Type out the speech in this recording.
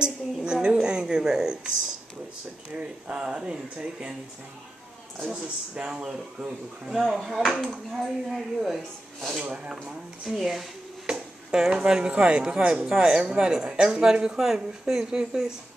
The new Angry Birds. Wait, security? I didn't take anything. I just downloaded Google Chrome. No, how do you have yours? How do I have mine? Yeah. Everybody be quiet, be quiet, be quiet. Everybody be quiet. Please, please, please.